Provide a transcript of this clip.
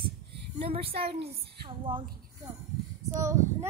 Number 7 is how long he can go. So.